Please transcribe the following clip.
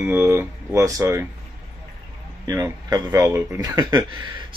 The less I, have the valve open.